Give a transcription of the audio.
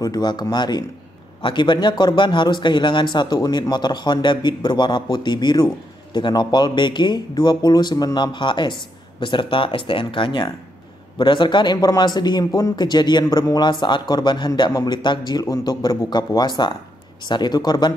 2 kemarin. Akibatnya korban harus kehilangan satu unit motor Honda Beat berwarna putih biru dengan nopol BG 296HS beserta STNK-nya. Berdasarkan informasi dihimpun, kejadian bermula saat korban hendak membeli takjil untuk berbuka puasa. Saat itu korban